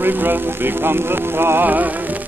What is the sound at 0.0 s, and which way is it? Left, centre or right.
Speech, right.